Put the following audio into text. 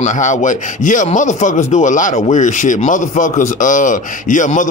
The highway. Yeah, motherfuckers do a lot of weird shit. Motherfuckers.